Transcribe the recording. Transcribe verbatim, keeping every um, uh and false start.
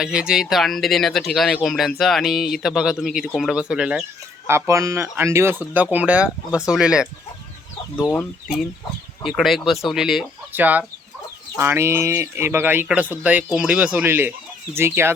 हे जे इथं अंडे देण्याचं ठिकाण आहे कोंबड्यांचं आणि इथं बघा तुम्ही किती कोंबड्या बसवलेल्या आहे. आपण अंडीवर सुद्धा कोंबड्या बसवलेल्या आहेत. दोन, तीन, इकडे एक बसवलेली आहे, चार आणि हे बघा इकडं सुद्धा एक कोंबडी बसवलेली आहे, जी की आज.